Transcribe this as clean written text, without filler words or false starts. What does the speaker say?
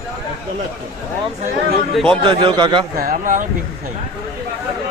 কম চাইছে ও কাকা। আমরা আরো বেশি চাই।